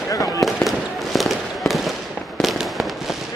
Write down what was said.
Jeg kommer lige.